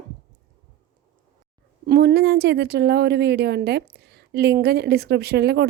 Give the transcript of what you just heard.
മുന്നേ ഞാൻ ചെയ്തിട്ടുള്ള ഒരു വീഡിയോന്റെ ലിങ്ക് ഡിസ്ക്രിപ്ഷനിൽ.